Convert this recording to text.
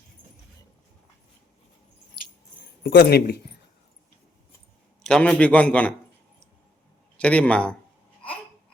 உட்காரு நீ இப்படி கம்மி, இப்படி உட்காந்துக்கோணே. சரிம்மா.